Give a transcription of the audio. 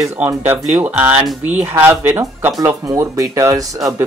On W, and we have, you know, couple of more betas.